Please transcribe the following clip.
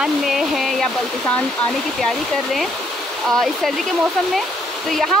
में हैं या बल्तिस्तान आने की तैयारी कर रहे हैं इस सर्दी के मौसम में, तो यहाँ।